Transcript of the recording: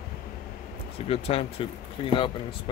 It's a good time to clean up and inspect.